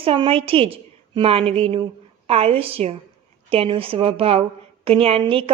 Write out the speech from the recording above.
સમયથી જ માનવીનું આયુષ્ય, તેનો સ્વભાવ, જ્ઞાનની.